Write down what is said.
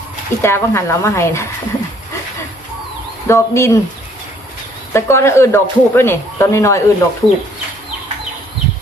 อีตาบางหันเรามาให้นะ ดอกดิน แต่ก่อนเอิ้นดอกทูบด้วยนี่ตอนน้อยๆเอิ้นดอกทูบ